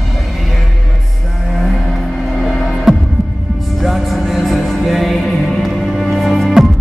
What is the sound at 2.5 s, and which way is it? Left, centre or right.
Hum, centre.